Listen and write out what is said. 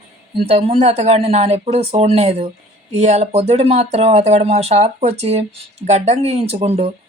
ఇంతకుముందు అతగాడిని నానెప్పుడూ సూడనేదు. ఇయ్యాల పొద్దుటి మాత్రం అతగాడు మా షాపుకొచ్చి గడ్డం గీయించుకుండు.